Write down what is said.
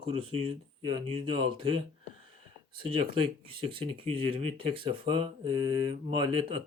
Kurusu yani %6, sıcaklık 180-220, tek safha, maliyet.